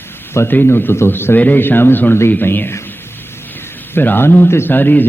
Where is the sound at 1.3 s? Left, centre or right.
Left.